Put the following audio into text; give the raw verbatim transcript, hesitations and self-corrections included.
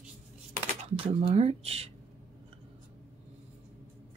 Month of March.